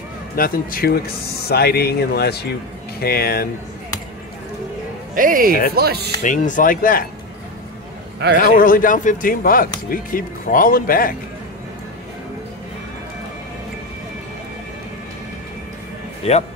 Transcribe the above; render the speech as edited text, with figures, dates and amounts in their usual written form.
Nothing too exciting unless you can. Hey, flush. Things like that. All right. Now we're only down 15 bucks. We keep crawling back. Yep.